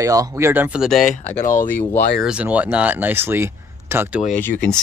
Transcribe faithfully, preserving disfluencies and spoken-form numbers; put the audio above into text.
Y'all, we are done for the day. I got all the wires and whatnot nicely tucked away, as you can see.